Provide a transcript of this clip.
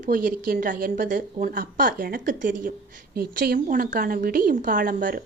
போயிருக்கின்றாய் என்பது உன் அப்பா எனக்கு தெரியும். நிச்சயம் உனக்கான விடியும் காலம் வரும்.